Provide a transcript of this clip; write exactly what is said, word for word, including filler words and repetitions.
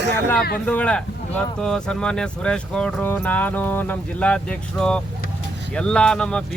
ಎಲ್ಲ ಬಂಧುಗಳೇ, ಇವತ್ತು ಸನ್ಮಾನ್ಯ ಸುರೇಶ್ ಗೌಡ್ರು, ನಾನು, ನಮ್ಮ ಜಿಲ್ಲಾಧ್ಯಕ್ಷರು, ಎಲ್ಲ ನಮ್ಮ.